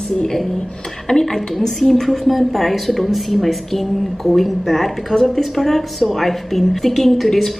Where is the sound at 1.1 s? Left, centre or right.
Centre.